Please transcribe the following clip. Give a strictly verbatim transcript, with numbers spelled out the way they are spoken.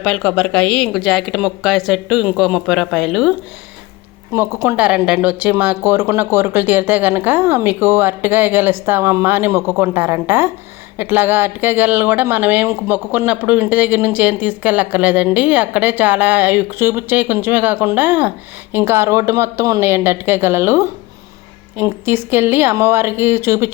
రూపాయలు కొబ్బరికాయ, ఇంకో జాకెట్ ముక్క సెట్టు ఇంకో ముప్పై రూపాయలు. మొక్కుకుంటారంటండి వచ్చి, మా కోరుకున్న కోరికలు తీరితే కనుక మీకు అరటికాయ గెలుస్తామమ్మా అని మొక్కుకుంటారంట. ఇట్లాగా అరటికాయ గెలలు కూడా మనం ఏం మొక్కుకున్నప్పుడు ఇంటి దగ్గర నుంచి ఏం తీసుకెళ్ళక్కర్లేదండి. అక్కడే చాలా చూపించే కొంచెమే కాకుండా ఇంకా రోడ్డు మొత్తం ఉన్నాయండి అరటికాయ గెలలు. ఇంక తీసుకెళ్ళి అమ్మవారికి చూపించు.